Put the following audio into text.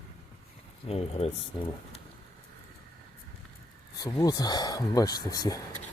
Ну і грець з ними. Субота, бачите, всі.